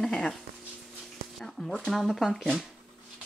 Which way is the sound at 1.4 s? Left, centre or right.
Centre.